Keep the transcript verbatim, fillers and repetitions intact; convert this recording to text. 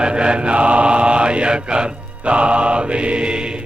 നരനായ കർത്താവേ.